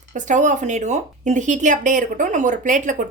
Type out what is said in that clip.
இப்போ stove off பண்ணிவிடுவோம். இந்த ஹீட்லேயே அப்படியே இருக்கட்டும். நம்ம ஒரு பிளேட்டில் கொட்டி.